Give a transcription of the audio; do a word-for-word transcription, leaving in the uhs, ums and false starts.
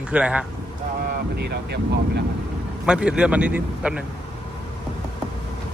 คืออะไรฮะ ก็พอดีเราเตรียมพร้อมไปแล้วครับ ไม่ผิดเลื่อนมานิดๆแป๊บนึง